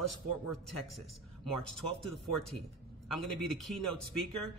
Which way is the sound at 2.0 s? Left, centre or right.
Centre.